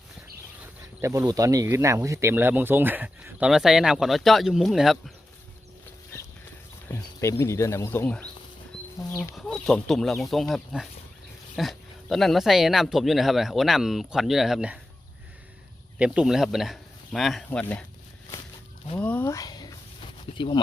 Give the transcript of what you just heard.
แต่บรูตอนนี้คือน้ำเขาสิเต็มแล้วครับบางทรง ตอนมาใส่น้ำขอนว่าเจาะอยู่มุมเนี่ยครับ เต็มพี่ดีเดินนะบางทรง โอ้ท่วมตุ่มแล้วบางทรงครับนะ ตอนนั้นมาใส่น้ำท่วมอยู่นะครับโอ้น้ำขวัญอยู่นะครับเนี่ย เต็มตุ่มเลยครับเนี่ยมาวัดเนี่ย โอ้ย ที่ว่า